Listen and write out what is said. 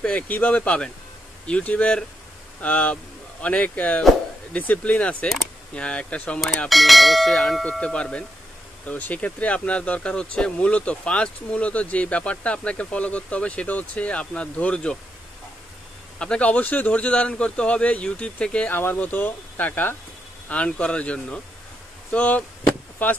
কিভাবে পাবেন? ইউটিউবের অনেক ডিসিপ্লিন আছে, একটা সময় আপনি অবশ্যই আর্ন করতে পারবেন। তো সেক্ষেত্রে আপনার দরকার হচ্ছে মূলত যে ব্যাপারটা আপনাকে ফলো করতে হবে সেটা হচ্ছে আপনার ধৈর্য। আপনাকে অবশ্যই ধৈর্য ধারণ করতে হবে ইউটিউব থেকে আমার মতো টাকা আর্ন করার জন্য। তো ফার্স্ট